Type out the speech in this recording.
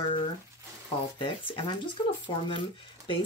Ball picks, and I'm just going to form them based